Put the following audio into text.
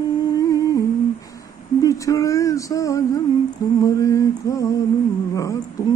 बिछड़े साजन तुम्हारे कारण रातों।